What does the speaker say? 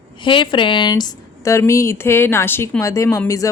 हे फ्रेंड्स, तर मी इथे नाशिकमध्ये मम्मीजवळ.